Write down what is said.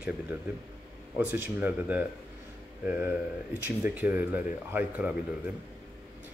Çekebilirdim. O seçimlerde de içimdekileri haykırabilirdim.